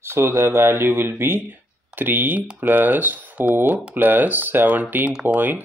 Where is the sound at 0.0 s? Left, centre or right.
Right.